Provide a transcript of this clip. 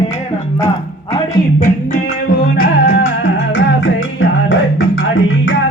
நன்னா. அடி பெண்ணே உனதாசையாலே அடியா.